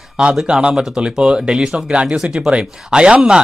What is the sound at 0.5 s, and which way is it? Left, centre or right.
Speech, centre.